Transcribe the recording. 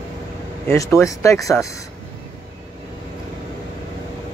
Esto es Texas.